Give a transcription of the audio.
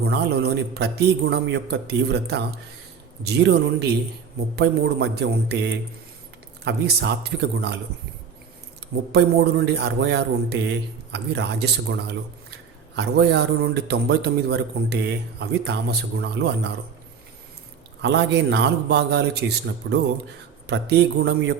గుణాలలోని ప్రతి గుణం యొక్క తీవ్రత 0 నుండి 33 మధ్య ఉంటే అవి సాత్విక గుణాలు. 33 నుండి 66 ఉంటే అవి రాజస గుణాలు. 66 నుండి 99 వరకు ఉంటే అవి తామస గుణాలు అన్నారు. అలాగే 4 భాగాలు చేసినప్పుడు ప్రతి గుణం యొక్క